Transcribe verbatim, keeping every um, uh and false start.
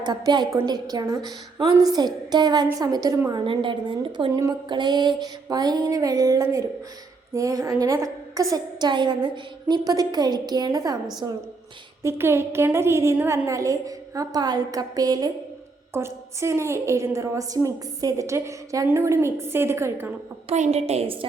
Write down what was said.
കപ്പ ആയിക്കൊണ്ടിരിക്കുകയാണ്. ആ ഒന്ന് സെറ്റായി വരുന്ന സമയത്തൊരു മണം ഉണ്ടായിരുന്നു. എന്റെ പൊന്നു മക്കളെ, വായിലിങ്ങനെ വെള്ളം വരും. അങ്ങനെ അതൊക്കെ സെറ്റായി വന്ന് ഇനിയിപ്പോൾ ഇത് കഴിക്കേണ്ട താമസമുള്ളൂ. ഇത് കഴിക്കേണ്ട രീതി എന്ന് പറഞ്ഞാൽ ആ പാൽക്കപ്പയിൽ കുറച്ചിങ്ങനെ എരുന്ത് റോസ്റ്റ് മിക്സ് ചെയ്തിട്ട് രണ്ടും കൂടി മിക്സ് ചെയ്ത് കഴിക്കണം. അപ്പോൾ അതിന്റെ ടേസ്റ്റ്.